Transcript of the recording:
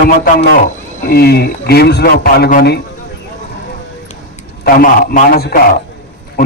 మొత్తంలో ఈ గేమ్స్లో పాల్గొని తమ మానసిక.